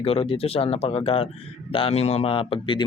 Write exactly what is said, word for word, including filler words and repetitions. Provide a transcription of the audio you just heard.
Siguro dito sa napakadaming mga mapagpwede.